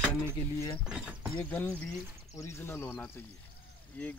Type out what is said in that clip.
करने के लिए ये गन भी ओरिजिनल होना चाहिए। ये।